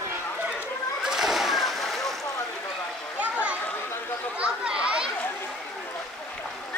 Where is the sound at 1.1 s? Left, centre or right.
Centre.